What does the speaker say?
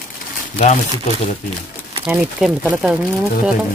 ده عامل 36. يعني بكام؟ ب 3 جنيه ونص؟ 3 جنيه.